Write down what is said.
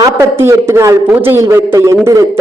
48 நாள் பூஜையில் வைத்த எந்திரத்தை